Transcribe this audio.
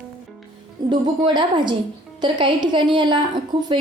डुबुकवडा भाजी. तर काही ठिकाणी याला खूप.